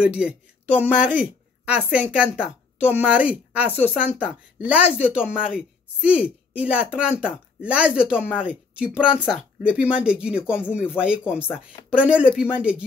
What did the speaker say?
Ton mari a 50 ans, ton mari a 60 ans, l'âge de ton mari, si il a 30 ans, l'âge de ton mari, tu prends ça, le piment de Guinée, comme vous me voyez comme ça. Prenez le piment de Guinée.